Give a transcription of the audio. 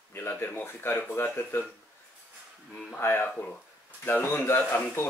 De la termofic care au băgat toată aia acolo. Dar luând, am tot.